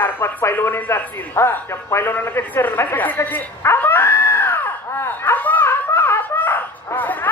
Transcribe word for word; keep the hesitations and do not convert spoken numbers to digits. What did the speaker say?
चार पाच पैलवानी असतील, हा. त्या पैलवानाला कशी करेल माहिती का? कशी कशी? आबा! हा. आबा, आबा, आबा! हा.